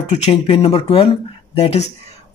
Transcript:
To change pin number 12, that is.